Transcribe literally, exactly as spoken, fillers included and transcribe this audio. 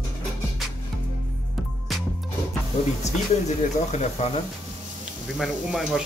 So, die Zwiebeln sind jetzt auch in der Pfanne. Und wie meine Oma immer